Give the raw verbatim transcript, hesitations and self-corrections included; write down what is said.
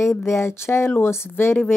Their child was very very.